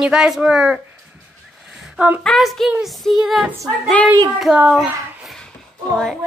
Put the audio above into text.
You guys were asking to see that, so there you go. What?